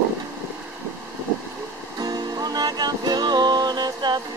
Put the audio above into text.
Una canción está.